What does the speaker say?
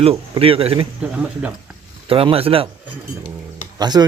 Celup peria kat sini. Teramat sedap. Teramat sedap. Rasa.